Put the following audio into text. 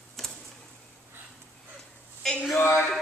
Ignore.